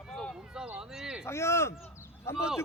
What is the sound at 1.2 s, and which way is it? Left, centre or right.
Speech, left.